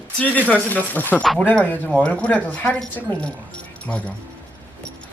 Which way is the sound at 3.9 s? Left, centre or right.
Centre.